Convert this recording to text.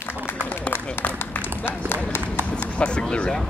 It's classic lyric.